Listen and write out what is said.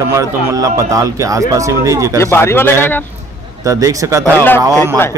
टमाटर तुमन ला पताल के आसपास ही मिलही, जेकर 60 रुपया है। त देख सकत हा, और आवा मार्केट।